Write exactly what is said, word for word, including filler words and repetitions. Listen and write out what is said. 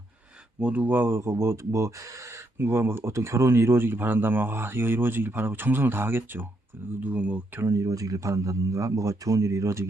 뭐 누가 뭐 뭐 누가 뭐 어떤 결혼이 이루어지길 바란다면 와, 이거 이루어지길 바라고 정성을 다하겠죠. 누구 뭐 결혼이 이루어지길 바란다든가 뭐가 좋은 일이 이루어지길.